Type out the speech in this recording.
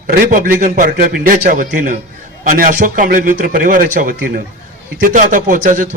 Republican party of इंडियाच्या वतीनं आणि अशोक कांबळे मित्र परिवाराच्या वतीनं तिथं आता पोहोचायचं.